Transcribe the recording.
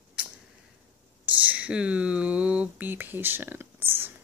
To be patient.